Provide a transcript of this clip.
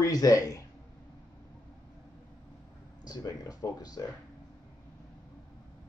Parise. Let's see if I can get a focus there.